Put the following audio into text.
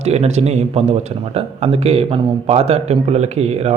ఎనర్జీని పొందవచ్చు అనమాట. అందుకే మనము పాత టెంపుల్లకి.